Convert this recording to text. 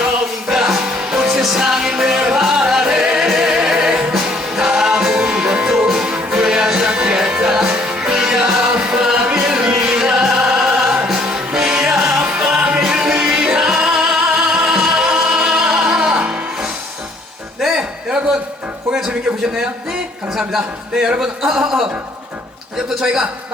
온 세상이 내 발 아래 아무것도 후회하지 않겠다. Mia familia, mia familia. 네, 여러분 공연 재밌게 보셨나요? 네. 감사합니다. 네, 여러분 이제부터 저희가.